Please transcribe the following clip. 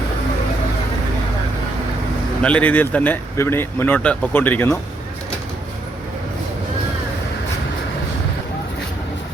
നല്ല രീതിയിൽ തന്നെ വിപണി മുന്നോട്ട് പൊയ്ക്കൊണ്ടിരിക്കുന്നു.